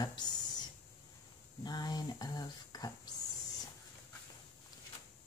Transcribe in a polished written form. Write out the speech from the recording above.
Cups. Nine of Cups.